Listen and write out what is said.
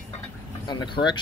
On the correct